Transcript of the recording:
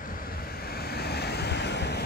(no speech)